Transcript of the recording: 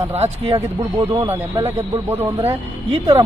ನಾನು ರಾಜಕೀಯ ಗೆದ್ಬಿಡ್ಬೋದು, ನಾನು MLA ಗೆದ್ಬಿಡ್ಬೋದು ಅಂದರೆ ಈ ಥರ.